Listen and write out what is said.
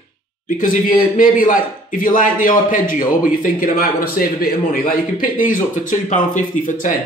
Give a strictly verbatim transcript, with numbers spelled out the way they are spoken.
Because if you maybe like, if you like the Arpeggio, but you're thinking I might want to save a bit of money, like you can pick these up for two pounds fifty for ten.